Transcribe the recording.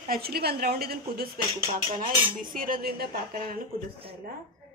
Actually ಒಂದು round ಇದನ್ನು ಕುದಿಸ್ಬೇಕು ಪಾಕನ. ಈಗ ಬಿಸಿ ಇರೋದ್ರಿಂದ ಪಾಕನ ನಾನು ಕುದಿಸ್ತಾ ಇಲ್ಲ.